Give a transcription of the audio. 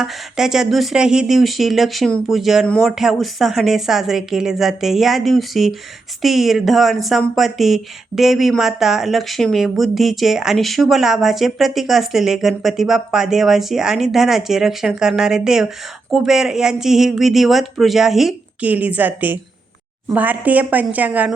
त्याच्या दुसऱ्याही दिवशी लक्ष्मीपूजन मोठ्या उत्साहाने साजरे केले जाते. या दिवशी स्थिर धन संपत्ती, देवी माता लक्ष्मी, बुद्धीचे आणि शुभ लाभाचे प्रतीक असलेले गणपती बाप्पा, देवाची आणि धनाचे रक्षण करणारे देव कुबेर यांचीही विधिवत पूजाही केली जाते. भारतीय पंचांगानुसार.